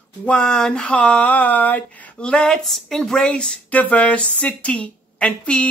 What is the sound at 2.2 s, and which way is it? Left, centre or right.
Speech, left.